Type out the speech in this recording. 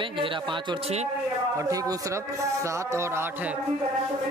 ये रहा 5 और 6 और ठीक उस तरफ 7 और 8 है।